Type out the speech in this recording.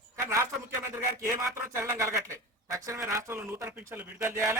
కానీ రాష్ట్ర ముఖ్యమంత్రి గారికి ఏమాత్రం చలనం కలగట్లేదు. తక్షణమే రాష్ట్రంలో నూతన పింఛన్లు విడుదల చేయాలి.